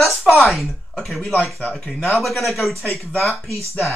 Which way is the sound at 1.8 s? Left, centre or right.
Centre.